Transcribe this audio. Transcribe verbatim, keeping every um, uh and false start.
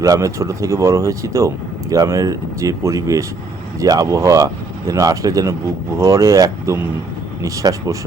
গ্রামে ছোট থেকে বড় হয়েছি তো, গ্রামের যে পরিবেশ, যে আবহাওয়া, যেন আসলে যেন বুক ভরে একদম নিঃশ্বাস।